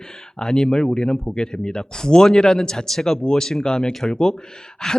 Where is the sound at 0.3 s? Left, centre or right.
Centre.